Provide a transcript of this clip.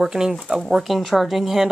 A working charging handle.